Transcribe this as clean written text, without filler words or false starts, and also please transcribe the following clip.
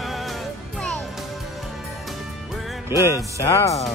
Good job.